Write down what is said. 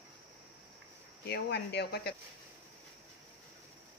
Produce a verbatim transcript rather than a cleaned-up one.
เกี๊ยววันเดียวก็จะ